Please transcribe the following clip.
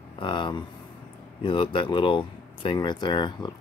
You know, that little thing right there, little